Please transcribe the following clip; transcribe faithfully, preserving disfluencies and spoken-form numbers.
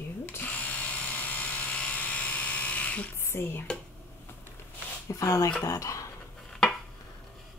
Cute. Let's see if I like that.